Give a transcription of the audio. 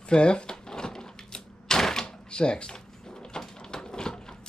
Fifth, sixth.